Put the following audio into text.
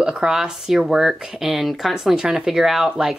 Across your work and constantly trying to figure out like